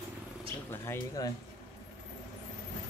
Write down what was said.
Rất là hay các bạn.